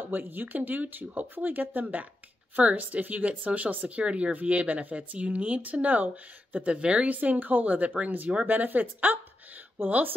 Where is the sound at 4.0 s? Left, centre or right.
Right.